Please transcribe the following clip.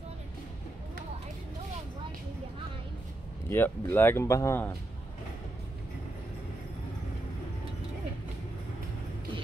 I didn't know I was lagging behind. Yep, lagging behind.